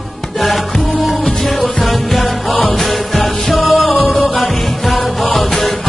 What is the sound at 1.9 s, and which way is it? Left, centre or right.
Music, centre.